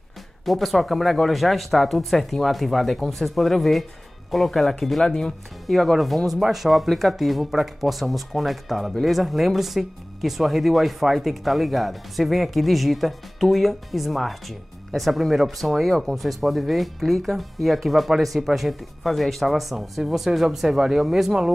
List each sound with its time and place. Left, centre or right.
0.5 s speech: centre
5.0 s speech: centre
5.7 s speech: centre